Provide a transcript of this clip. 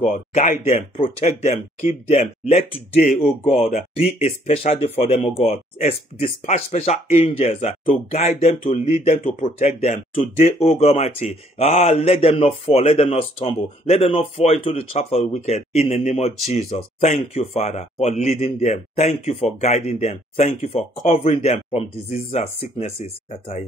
God. Guide them, protect them, keep them. Let today, oh God, be a special day for them, oh God. Dispatch special angels to guide them, to lead them, to protect them. Today, oh God Almighty, let them not fall, let them not stumble, let them not fall into the trap of the wicked in the name of Jesus. Thank you, Father, for leading them. Thank you for guiding them. Thank you for covering them from diseases and sicknesses that are in.